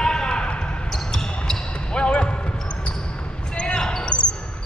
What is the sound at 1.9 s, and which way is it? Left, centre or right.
Basketball bounce, left.